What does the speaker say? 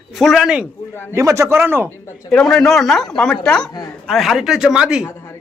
Full running, ডিম বাচ্চা করানো। এটা মনে হয় নর না বামেরটা? আর হাড়িটা হচ্ছে মাদি।